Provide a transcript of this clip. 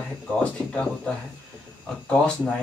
है cos theta होता है, और कॉस 90।